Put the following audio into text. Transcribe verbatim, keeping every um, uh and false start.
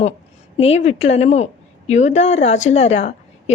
నీవిట్లనుము, యూదా రాజులారా.